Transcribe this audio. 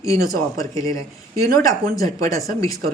इनोचा वापर केलेला आहे. इनो टाकून झटपट असं मिक्स करून.